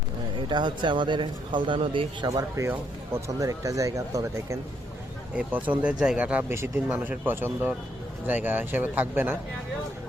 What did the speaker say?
এটা হচ্ছে আমাদের হলদা নদী, সবার প্রিয় পছন্দের একটা জায়গা। তবে দেখেন, এই পছন্দের জায়গাটা বেশি দিন মানুষের পছন্দের জায়গা হিসেবে থাকবে না।